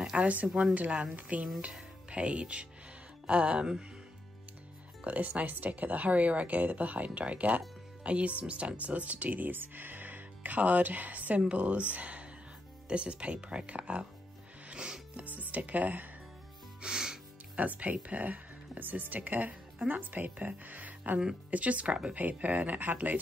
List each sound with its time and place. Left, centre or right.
0.2 s speech: right
5.0 s a woman's voice: right
14.7 s music: right
15.2 s a woman's voice: right
16.8 s music: centre
17.6 s a woman's voice: right
22.1 s a woman's voice: right